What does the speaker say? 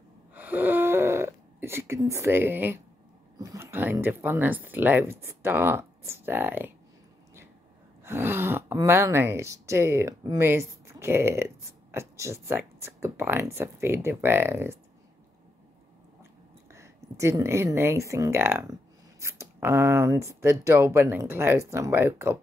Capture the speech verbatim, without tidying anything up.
As you can see, I'm kind of on a slow start today. I managed to move the kids. I just said goodbye to Feeder Rose. Didn't hear Nathan go. And the door went and closed and I woke up.